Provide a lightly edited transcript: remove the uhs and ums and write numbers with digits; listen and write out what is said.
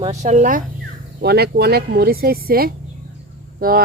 মাশাআল্লাহ অনেক অনেক মরিচ হয়েছে। তো।